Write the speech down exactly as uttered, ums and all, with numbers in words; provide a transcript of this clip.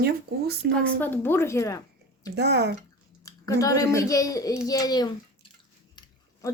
Вкусно. Как с-под бургера, Да. который мы бургер. е- ели.